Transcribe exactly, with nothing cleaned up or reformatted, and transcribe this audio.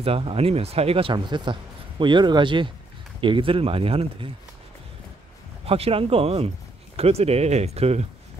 아니면 사회가 잘못했다, 뭐 여러 가지 얘기들을 많이 하는데, 확실한 건 그들의 그.